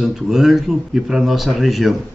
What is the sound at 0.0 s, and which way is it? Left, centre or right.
Speech, centre.